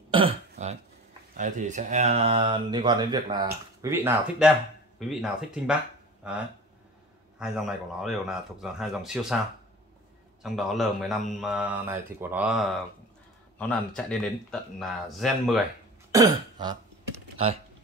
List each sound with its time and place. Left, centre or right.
0.1 s throat clearing: centre
1.3 s speech: right; by 5.8 s centre
7.3 s speech: centre
10.4 s speech: centre
16.1 s throat clearing: centre